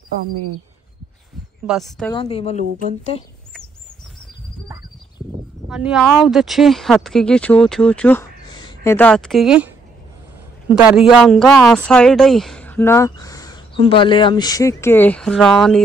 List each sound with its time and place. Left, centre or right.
1.7 s speech: centre
2.1 s speech: left
5.7 s speech: centre
10.7 s speech: centre